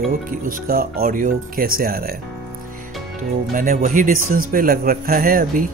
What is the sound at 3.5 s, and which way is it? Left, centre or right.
Speech, centre.